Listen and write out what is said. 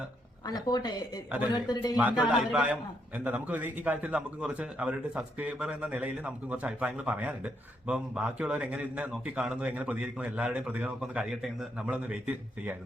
അല്ല പോട്ടെ, ഓരോരുത്തരുടെയും ബാക്കിയുള്ള അഭിപ്രായം എന്താ, നമുക്ക് ഈ കാര്യത്തിൽ നമുക്ക് കുറച്ച് അവരുടെ സബ്സ്ക്രൈബർ എന്ന നിലയിൽ നമുക്ക് കുറച്ച് അഭിപ്രായങ്ങൾ പറയാനുണ്ട്. അപ്പം ബാക്കിയുള്ളവർ എങ്ങനെ ഇതിനെ നോക്കി കാണുന്നു, എങ്ങനെ പ്രതികരിക്കുന്നു, എല്ലാവരുടെയും പ്രതികരണമൊക്കെ ഒന്ന് കഴിയട്ടെ എന്ന് നമ്മളൊന്ന് വെയിറ്റ് ചെയ്യായിരുന്നു.